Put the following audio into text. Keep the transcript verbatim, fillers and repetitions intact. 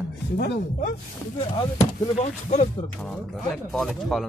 Hozir telefon chiqarib turibdi. Poli.